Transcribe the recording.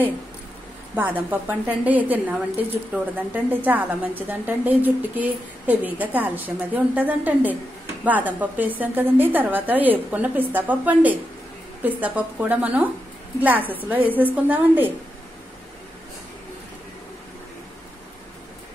బాదం పప్పు అంటండి తిన్నామంటే జుట్టు ఊడదంటండి, చాలా మంచిదంటండి. జుట్టుకి హెవీగా కాల్షియం అది ఉంటుందంటండి. బాదం పప్పు వేసాం కదండి. తర్వాత వేపుకున్న పిస్తా పప్పు అండి. పిస్తా పప్పు కూడా మనం గ్లాసెస్లో వేసేసుకుందామండి.